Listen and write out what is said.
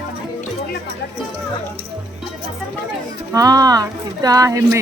हा, इथं आहे.